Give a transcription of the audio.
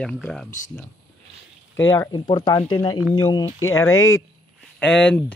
Grabs, no? Kaya importante na inyong i-aerate and